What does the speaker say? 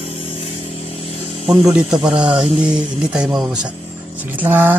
Pundo dito para hindi tayo mababasa. Saglit lang ha.